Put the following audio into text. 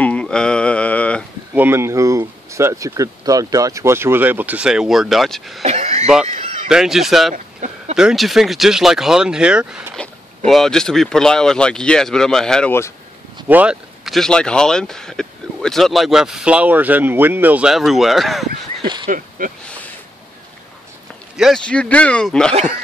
Woman who said she could talk Dutch, well, she was able to say a word Dutch, but then she said, "Don't you think it's just like Holland here?" Well, just to be polite, I was like, yes, but in my head I was, what? Just like Holland? It's not like we have flowers and windmills everywhere. Yes, you do. No.